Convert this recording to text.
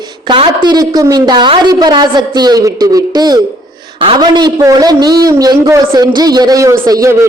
காத்திருக்கும் இந்த ஆதிபராசக்தியை விட்டுவிட்டு அவனைப் போல நீயும் எங்கோ சென்று எதையோ செய்ய.